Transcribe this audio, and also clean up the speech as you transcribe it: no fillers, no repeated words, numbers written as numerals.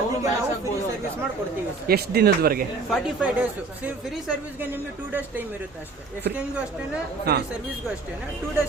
ನಾವು free service ಮಾಡ್ಕೊಡ್ತೀವಿ sir. ಎಷ್ಟು ದಿನದವರೆಗೆ? 45 ಡೇಸ್. ಫ್ರೀ ಸರ್ವಿಸ್ಗೆ ನಿಮಗೆ 2 ಡೇಸ್ ಟೈಮ್ ಇರುತ್ತೆ ಅಷ್ಟೇ. ಎಕ್ಸ್ಚೇಂಜ್ಗೂ ಅಷ್ಟೇ, ಫ್ರೀ ಸರ್ವಿಸ್ಗೂ ಅಷ್ಟೇ, 2 ಡೇಸ್.